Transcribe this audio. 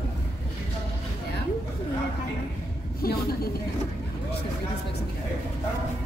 Yeah? No, I'm not doing anything right now. We're just gonna read these books and be done.